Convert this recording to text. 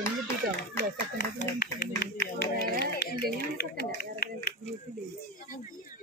കിട്ടിയിട്ടാണ്.